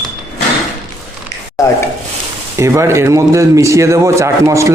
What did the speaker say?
এবার এর মধ্যে মিশিয়ে দেবো চাট মশলা।